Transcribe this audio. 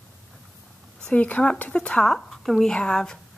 So you come up to the top and we have